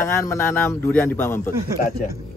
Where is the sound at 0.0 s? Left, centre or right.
Centre.